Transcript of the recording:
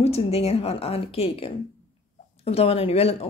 Moeten dingen gaan aankijken. Of dat we dat nu willen.